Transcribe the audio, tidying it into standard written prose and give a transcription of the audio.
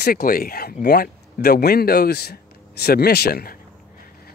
Basically, what the Windows submission